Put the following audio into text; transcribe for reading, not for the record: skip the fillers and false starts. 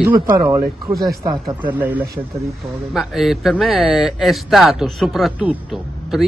Due parole, cos'è stata per lei la scelta dei poveri? Ma per me è stato soprattutto,